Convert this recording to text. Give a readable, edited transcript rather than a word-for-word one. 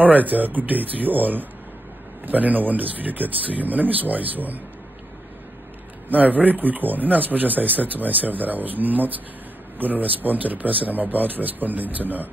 All right, good day to you all, depending on when this video gets to you. My name is Wiseone. Now, a very quick one. In as much as I said to myself that I was not going to respond to the person I'm about responding to now.